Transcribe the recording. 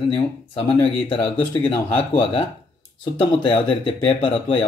ನೀವು ಸಾಮಾನ್ಯವಾಗಿ ಈ ಥರ ಅಗಸ್ಟಿಗೆ ನಾವು ಹಾಕುವಾಗ ಸುತ್ತಮುತ್ತ ಯಾವುದೇ ರೀತಿಯ ಪೇಪರ್ ಅಥವಾ